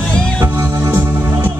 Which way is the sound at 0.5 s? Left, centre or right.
Right.